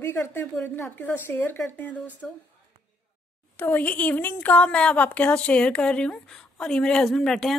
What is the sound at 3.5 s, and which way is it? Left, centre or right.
A woman's voice, left.